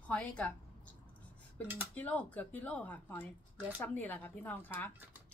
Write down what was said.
หอยกะเป็นกิโลเกือบกิโลค่ะ หอยเหลือซ้ำนี่แหละค่ะพี่น้องคะ